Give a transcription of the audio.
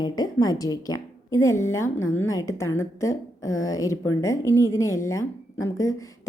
മാറ്റി വയ്ക്കാം. ഇതെല്ലാം നന്നായിട്ട് തണുത്ത് ഇരിപ്പുണ്ട്. ഇനി ഇതിനെല്ലാം നമുക്ക്